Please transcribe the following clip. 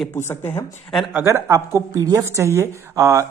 पूछ सकते हैं। एंड अगर आपको पीडीएफ चाहिए।